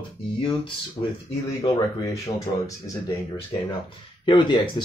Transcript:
Youths with illegal recreational drugs is a dangerous game. Now, here with the X, this.